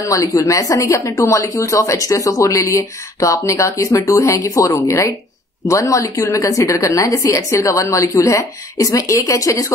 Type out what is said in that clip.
Molecule में। ऐसा नहीं कि आपने 2 molecules of H2SO4 ले लिए तो आपने कहा कि इसमें 2 है कि 4 होंगे, राइट। 1 मॉलिक्यूल में कंसीडर करना है। जैसे HCl का 1 मॉलिक्यूल है, इसमें एक H है जिसको